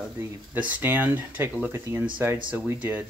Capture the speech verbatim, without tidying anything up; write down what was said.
The, the stand, take a look at the inside, so we did.